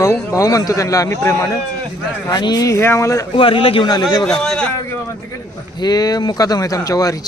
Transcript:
भाऊ भाऊ म्हणतो त्यांना आम्ही प्रेमानं. आणि हे आम्हाला वारीला घेऊन आले. ते बघा, हे मुकादम आहेत आमच्या वारीचे.